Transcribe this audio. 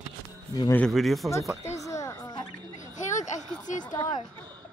You made a video for the Look, there's a. Hey, look, I can see a star.